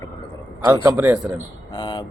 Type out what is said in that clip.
ಅದು ಕಂಪ್ನಿ ಹೆಸರೇನು?